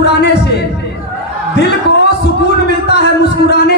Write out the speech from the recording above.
मुस्कुराने से, दिल को सुकून मिलता है मुस्कुराने।